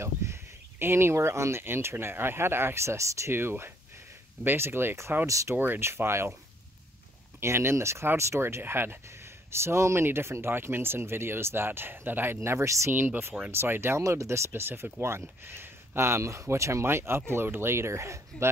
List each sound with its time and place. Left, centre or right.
0.0 s speech: right
3.3 s speech: right
5.2 s speech: right
5.6 s speech: right
5.9 s speech: right
7.3 s speech: right
12.4 s speech: right
12.9 s speech: right
14.0 s speech: right
14.5 s speech: right